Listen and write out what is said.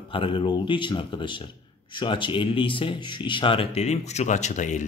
Paralel olduğu için arkadaşlar şu açı 50 ise şu işaretlediğim küçük açı da 50.